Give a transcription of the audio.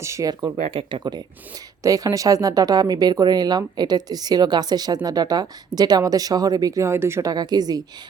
Share করবো এক একটা করে। তো এখানে সাজনার ডাঁটা আমি বের করে নিলাম। এটা ছিল গাছের সাজনার ডাঁটা, যেটা আমাদের শহরে বিক্রি হয় 200 টাকা কেজি।